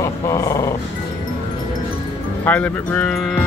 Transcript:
Oh. High limit room.